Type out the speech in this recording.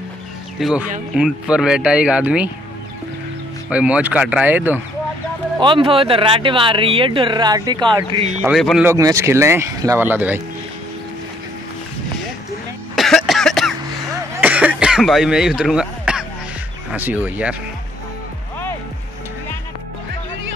देखो ऊंट पर बैठा एक आदमी भाई मौज काट रहा है। तो ओम बहुत दर्राटे मार रही है, डर्राटे काट रही है। अभी अपन लोग मैच खेल रहे हैं। ला वाला दे भाई। भाई मैं ही उतरूंगा। हंसी हो गई यार।